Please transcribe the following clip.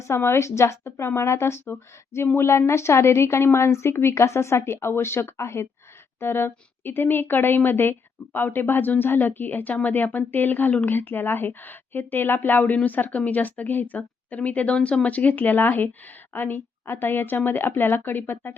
समावेश जास्त प्रमाणात असतो, जे मुलांना शारीरिक आणि मानसिक विकासासाठी आवश्यक आहेत. तर इथे मी कढईमध्ये पावटे भाजून झालं की याच्यामध्ये आपण तेल घालून घेतलेलं आहे. हे तेल आपल्या आवडीनुसार कमी जास्त घ्यायचं. तर मी ते 2 चम्मच घेतलेलं आहे. आणि आता याच्यामध्ये आपल्याला कढीपत्ता.